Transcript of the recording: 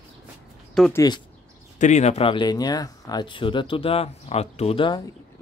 Тут есть три направления. Отсюда туда, оттуда.